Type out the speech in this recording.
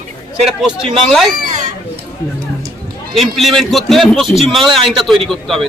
সেটা পশ্চিমবাংলায় ইমপ্লিমেন্ট করতে হবে, পশ্চিমবাংলায় আইনটা তৈরি করতে হবে।